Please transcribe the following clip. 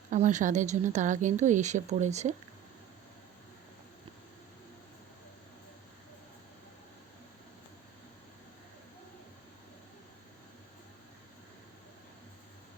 আমার স্বাদের জন্য তারা কিন্তু এসে পড়েছে।